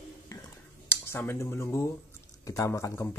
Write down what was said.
Sambil menunggu kita makan kemplang.